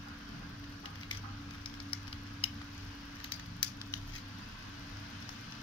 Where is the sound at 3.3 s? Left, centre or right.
Centre.